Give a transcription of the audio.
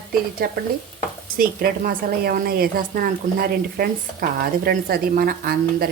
చెప్పండి. సీక్రెట్ మసాలా ఏమన్నా వేసేస్తున్నాను అనుకుంటున్నారేంటి ఫ్రెండ్స్? కాదు ఫ్రెండ్స్, అది మన అందరి.